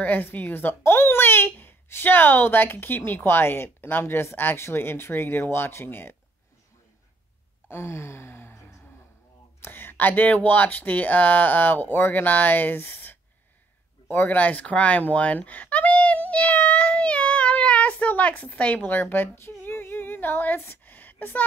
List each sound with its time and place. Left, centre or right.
0.0 s a child's voice: left
7.7 s gasp: left
9.6 s speech: left
14.0 s a sound: left
18.8 s speech: left
19.7 s female singing: left